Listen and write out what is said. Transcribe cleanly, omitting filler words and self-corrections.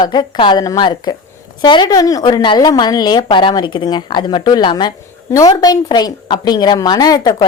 காரணமா இருக்கு. செரட்டோனின் ஒரு நல்ல மனநிலையை பராமரிக்குதுங்க. அது மட்டும் இல்லாம நோர்பைன்ஃப்ரைன் அப்படிங்கிற மன அழுத்த